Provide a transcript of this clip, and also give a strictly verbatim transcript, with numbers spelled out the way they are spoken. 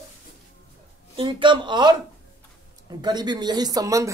Income और गरीबी में यही संबंध।